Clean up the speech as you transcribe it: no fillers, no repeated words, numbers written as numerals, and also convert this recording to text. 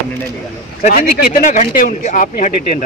निर्णय लिया है। सचिन जी, कितना घंटे उनके आप यहाँ डिटेन?